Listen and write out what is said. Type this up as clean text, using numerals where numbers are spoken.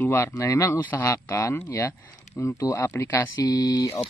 Keluar. Nah, memang usahakan ya untuk aplikasi.